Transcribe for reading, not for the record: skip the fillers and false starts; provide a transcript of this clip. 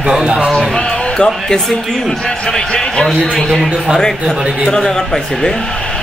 कब, कैसे, क्यों? और ये छोटे मोटे अरे खतरा জায়গা পাইছে বে।